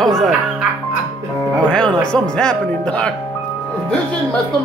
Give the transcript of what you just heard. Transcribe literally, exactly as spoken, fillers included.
I was like, oh, hell no, something's happening, dog. This shit messed them.